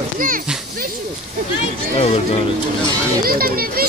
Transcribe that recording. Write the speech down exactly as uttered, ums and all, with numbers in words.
Evo dobro.